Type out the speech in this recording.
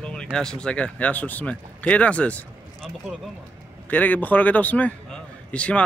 Yaxshimisiz aka? Yaxshi turibsizmi? Qayerdansiz? Men Buxorodanman. Qayerga, Buxoroga ketyapsizmi? Ha. Hech kim.